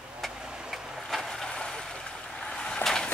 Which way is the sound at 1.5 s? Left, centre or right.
Centre.